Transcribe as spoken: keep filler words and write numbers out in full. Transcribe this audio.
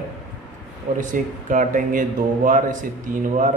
और इसे काटेंगे दो बार, इसे तीन बार।